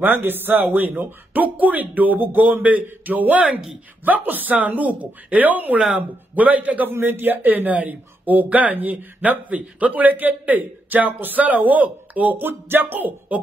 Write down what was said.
Kubanga essaawa eno tukubidde obugombe ti owangi va ku ssanduuko ey'omulambo gwe bayita gavumenti ya NRM, ogaanye naffe totulekedde kyakusalawo okuggyako.